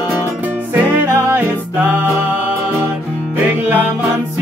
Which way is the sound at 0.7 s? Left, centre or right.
Right.